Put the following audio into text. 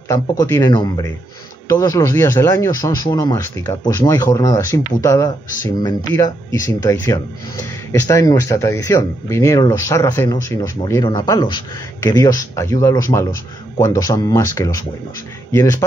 Tampoco tiene nombre. Todos los días del año son su onomástica, pues no hay jornada sin putada, sin mentira y sin traición. Está en nuestra tradición. Vinieron los sarracenos y nos molieron a palos. Que Dios ayuda a los malos cuando son más que los buenos. Y en España.